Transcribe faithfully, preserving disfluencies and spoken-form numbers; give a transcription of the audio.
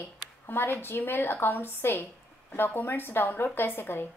हमारे Gmail account से documents download कैसे करें।